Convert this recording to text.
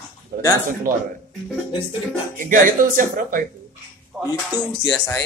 Dan langsung keluar ya? Dari situ kita. Enggak, itu usia berapa itu? Itu usia saya.